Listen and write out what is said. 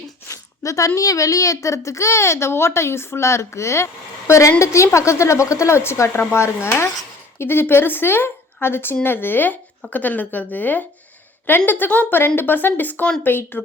இந்த தண்ணியை வெளியேற்றுறதுக்கு இந்த ஓட்டை யூஸ்ஃபுல்லாக இருக்குது. இப்போ ரெண்டுத்தையும் பக்கத்தில் பக்கத்தில் வச்சு காட்டுறேன் பாருங்கள். இது பெருசு, அது சின்னது. பக்கத்தில் இருக்கிறது ரெண்டுத்துக்கும் இப்போ 2% டிஸ்கவுண்ட் போயிட்டுருக்கு.